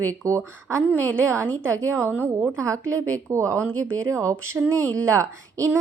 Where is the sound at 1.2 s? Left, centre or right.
Right.